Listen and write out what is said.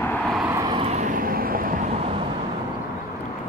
(no speech)